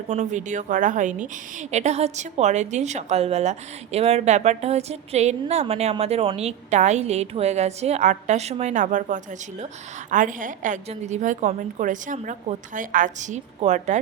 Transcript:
কোনো ভিডিও করা হয়নি। এটা হচ্ছে পরের দিন সকালবেলা। এবার ব্যাপারটা হচ্ছে ট্রেন না মানে আমাদের অনেকটাই লেট হয়ে গেছে, 8টার সময় নামার কথা ছিল। আর হ্যাঁ, একজন দিদিভাই কমেন্ট করেছে আমরা কোথায় আছি কোয়ার্টার।